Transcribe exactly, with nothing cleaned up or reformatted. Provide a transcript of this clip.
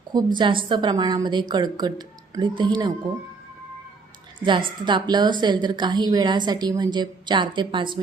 खूप जास्त प्रमाणामध्ये कडकडीतही नको. जास्त तापलं असेल तर काही वेळासाठी म्हणजे चार ते पाच.